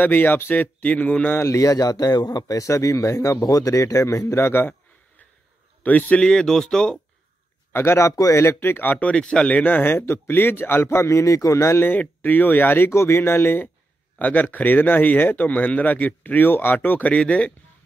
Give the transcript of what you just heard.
भी आपसे 3 गुना लिया जाता है, वहाँ पैसा भी महंगा, बहुत रेट है महिंद्रा का। तो इसलिए दोस्तों अगर आपको electric auto rickshaw लेना है तो please alpha mini को ना लें, ट्रियो यारी को भी ना लें। अगर ख़रीदना ही है तो महिंद्रा की ट्रियो ऑटो ख़रीदें।